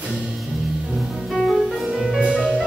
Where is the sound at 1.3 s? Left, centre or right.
Centre.